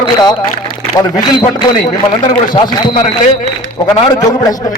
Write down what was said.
కూడా వాళ్ళు విజిల్ పట్టుకొని మిమ్మల్ని అందరూ కూడా శాసిస్తున్నారంటే ఒకనాడు జోగిపేట హై స్కూల్.